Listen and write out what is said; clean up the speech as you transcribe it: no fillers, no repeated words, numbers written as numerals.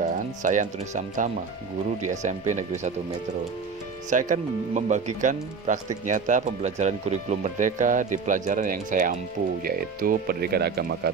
Saya Antonius Tamtama, guru di SMP Negeri 1 Metro. Saya akan membagikan praktik nyata pembelajaran kurikulum merdeka di pelajaran yang saya ampu, yaitu Pendidikan Agama.